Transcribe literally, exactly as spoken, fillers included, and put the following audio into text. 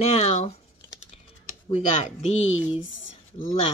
Now we got these left.